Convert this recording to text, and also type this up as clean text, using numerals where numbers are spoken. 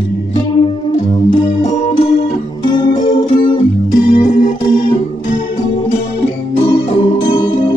(no speech)